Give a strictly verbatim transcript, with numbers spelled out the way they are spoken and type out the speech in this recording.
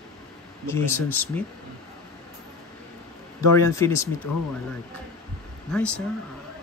Jason Smith. Dorian Finney-Smith. Oh, I like. Nice, huh?